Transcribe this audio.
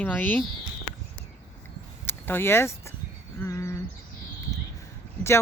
Moi, to jest.